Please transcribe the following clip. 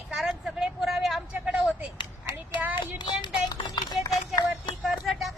कारण सगळे पुरावे आमच्याकडे होते आणि त्या युनियन बँकेने जे त्यांच्यावरती कर्ज टाकलं.